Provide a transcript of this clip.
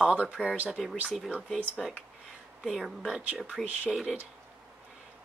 All the prayers I've been receiving on Facebook. They are much appreciated.